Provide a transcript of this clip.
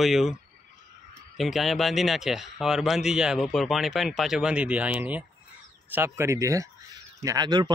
હોય એવું, કેમ કે અહીંયા બાંધી નાખે, સવાર બાંધી જાય, બપોર પાણી પાઈને પાછો બાંધી દે, અહીંયા સાફ કરી દે. ને આગળ પણ.